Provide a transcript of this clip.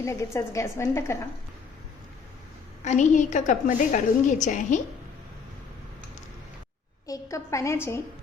लगेचच गॅस बंद करा आणि हे एका कपमध्ये गाळून घ्यायचे आहे. 1 कप पाण्याचे.